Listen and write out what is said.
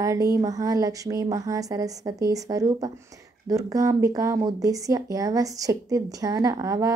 కాళీ మహాలక్ష్మి మహాసరస్వతి స్వరూప దుర్గాంబికాముద్దిశ్య యావశ్శక్తి ధ్యాన.